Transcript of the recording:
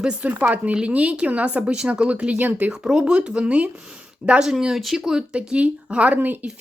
Безсульфатні лінійки у нас обычно, коли клієнти їх пробують, вони навіть не очікують такий гарний ефект.